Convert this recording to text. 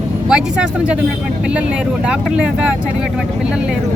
వైద్యశాస్త్రం చదివినటువంటి పిల్లలు లేరు, డాక్టర్లుగా చదివేటువంటి పిల్లలు లేరు.